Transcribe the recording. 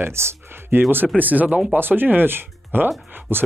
E aí você precisa dar um passo adiante. Você